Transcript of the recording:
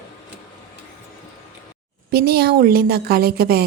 പിന്നെ ഞാൻ ഉള്ളിയും തക്കാളിയൊക്കെ വേഗം.